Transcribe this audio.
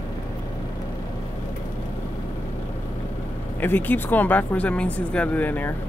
If he keeps going backwards, that means he's got it in there.